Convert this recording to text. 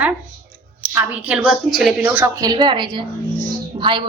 আবির খেলবো একটু, ছেলে পেলেও সব খেলবে। আর এই যে ভাই।